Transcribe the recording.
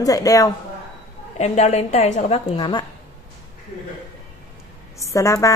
Dạy đeo. Em đeo lên tay cho các bác cùng ngắm ạ. Slava